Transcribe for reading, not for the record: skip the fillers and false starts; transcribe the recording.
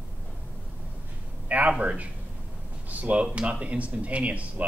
Average slope, not the instantaneous slope.